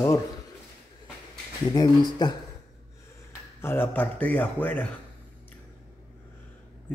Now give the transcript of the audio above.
Tiene vista a la parte de afuera.